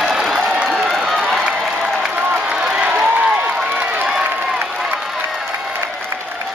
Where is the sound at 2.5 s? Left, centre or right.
Centre.